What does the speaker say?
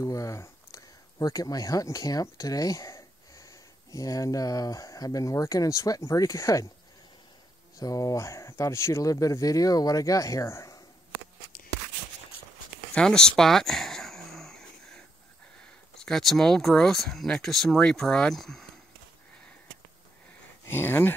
Work at my hunting camp today, and I've been working and sweating pretty good. So I thought I'd shoot a little bit of video of what I got here. Found a spot. It's got some old growth next to some reprod, and